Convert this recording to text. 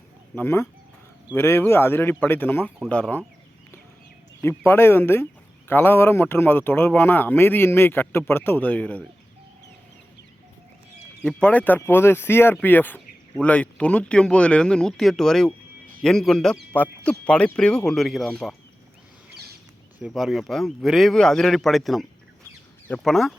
நம்ம விரைவு அதிரடிப்படை தினமாக கொண்டாடுறோம். இப்படை வந்து கலவரம் மற்றும் அது தொடர்பான அமைதியின்மையை கட்டுப்படுத்த உதவுகிறது. இப்படை தற்போது சிஆர்பிஎஃப் உள்ள 99லிருந்து 108 வரை எண் கொண்ட 10 படைப்பிரிவு கொண்டு இருக்கிறதாம்ப்பா. சரி பாருங்கப்பா, விரைவு அதிரடிப்படை தினம் எப்போனா?